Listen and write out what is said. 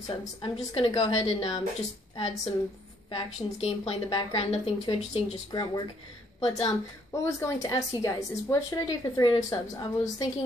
Subs. I'm just gonna go ahead and just add some factions gameplay in the background. Nothing too interesting, just grunt work. But what I was going to ask you guys is, what should I do for 300 subs? I was thinking